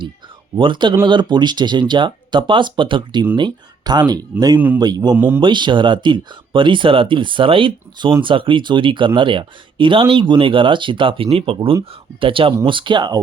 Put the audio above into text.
Vartak Nagar police स्टेशनच्या तपास पथक टीमने ठाणे, नवी मुंबई व मुंबई शहरातील परिसरातील सराईत सोनसाखळी चोरी करणाऱ्या इराणी गुन्हेगारास शिताफीने पकडून त्याच्या मुसक्या.